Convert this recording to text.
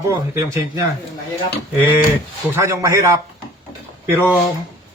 Ito yung sink niya. Mahirap. Eh, kung saan yung mahirap, pero.